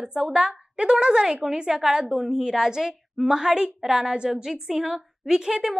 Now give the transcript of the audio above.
14 ते 2019 या काळात दोन्ही राजे महाडिक, राणा जगजित सिंह, विखे ते.